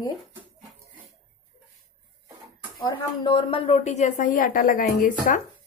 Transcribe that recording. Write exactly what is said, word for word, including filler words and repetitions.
और हम नॉर्मल रोटी जैसा ही आटा लगाएंगे इसका।